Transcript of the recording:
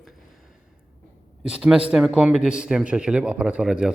İsitmə sistemi kombidir, sistem çəkilib, aparat və radiator.